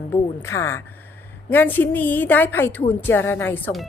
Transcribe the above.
บูรณ์ค่ะ งานชิ้นนี้ได้ไพฑูรย์เจรไนยทรง